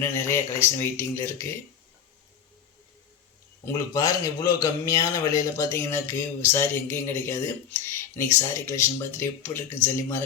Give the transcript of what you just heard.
இன்னும் நிறைய கலெக்ஷன் வெயிட்டிங்கில் இருக்குது. உங்களுக்கு பாருங்கள், இவ்வளோ கம்மியான விலையில் பார்த்தீங்கன்னாக்கு சாரி எங்கேயும் கிடைக்காது. இன்றைக்கி சாரி கலெக்ஷன் பார்த்துட்டு எப்படி இருக்குன்னு சொல்லி.